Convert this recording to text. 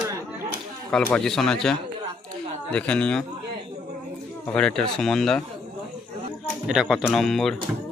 কাল পজিশন আছে, দেখে নিও। অপারেটর সুমনদা। এটা কত নম্বর?